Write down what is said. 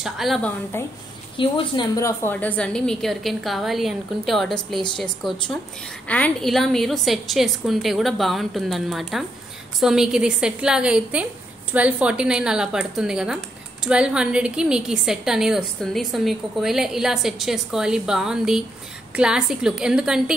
చాలా బాగుంటాయి. Huge number of orders అండి. మీకు ఎవరికైనా కావాలి అనుకుంటే ఆర్డర్స్ ప్లేస్ చేసుకోవచ్చు. అండ్ ఇలా మీరు సెట్ చేసుకుంటే కూడా బాగుంటుందన్నమాట. సో మీకు ఇది సెట్ లాగా అయితే 1249 అలా పడుతుంది కదా, 1200కి మీకు ఈ సెట్ అనేది వస్తుంది. సో మీకు ఒకవేళ ఇలా సెట్ చేసుకోవాలి, బాగుంది క్లాసిక్ లుక్, ఎందుకంటే.